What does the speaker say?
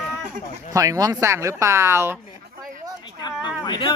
หอยงวงช้างหรือเปล่า ไปเด้อ